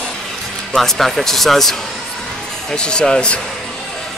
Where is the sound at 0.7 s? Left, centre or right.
Centre.